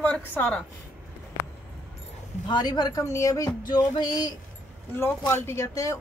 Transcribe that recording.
Work सारा भारी भरकम नहीं है भाई, जो भाई लो क्वालिटी कहते हैं।